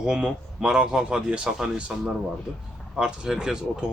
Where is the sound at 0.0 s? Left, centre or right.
Centre.